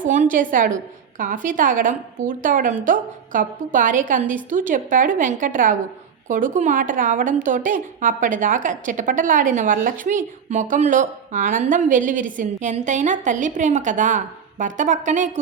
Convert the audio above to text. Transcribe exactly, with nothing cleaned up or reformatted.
Phone చేశాడు. Coffee తాగడం పూర్తవడంతో cup భార్యకందిస్తూ చెప్పాడు వెంకట్రావు. కొడుకు మాట రావడంతోటే అప్పటిదాకా చిటపటలాడిన వరలక్ష్మి ముఖంలో ఆనందం వెల్లివిరిసింది. ఎంతైనా తల్లి ప్రేమ కదా! భర్త పక్కనే.